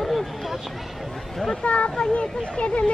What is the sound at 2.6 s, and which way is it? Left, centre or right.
Speech, left.